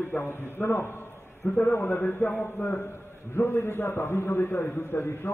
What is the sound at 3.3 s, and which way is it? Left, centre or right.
A man's voice, left.